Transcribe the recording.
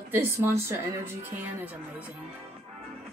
This Monster Energy can is amazing.